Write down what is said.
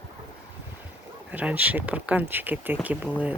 Раніше парканчики такі були.